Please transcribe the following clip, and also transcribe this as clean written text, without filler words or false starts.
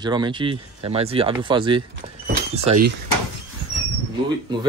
Geralmente é mais viável fazer isso aí no verão.